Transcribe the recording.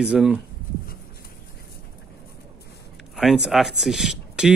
Diesen 1,80